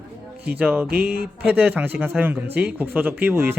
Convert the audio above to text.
기저귀, 패드 장시간 사용 금지, 국소적 피부 위생.